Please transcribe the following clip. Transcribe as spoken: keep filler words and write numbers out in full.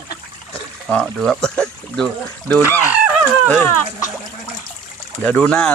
อ๋อดูครับ ดูดูหน้าเฮ้ย เดี๋ยวดูหน้า